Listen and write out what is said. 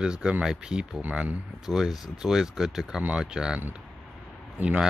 Is good, my people, man. It's always good to come out here and, you know,